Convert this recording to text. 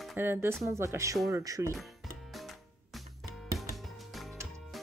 And then this one's like a shorter tree.